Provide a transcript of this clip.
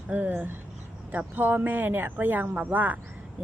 เออ แต่พ่อแม่เนี่ยก็ยังแบบว่า